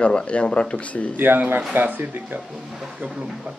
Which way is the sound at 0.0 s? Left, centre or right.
Left.